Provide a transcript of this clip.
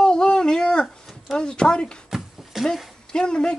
Loon here. I try to get him to make